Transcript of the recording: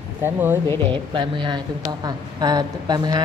80 vẻ đẹp, 32 chúng ta phần 32.